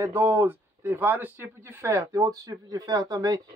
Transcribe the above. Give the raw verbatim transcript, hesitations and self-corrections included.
doze, tem vários tipos de ferro. Tem outros tipos de ferro também.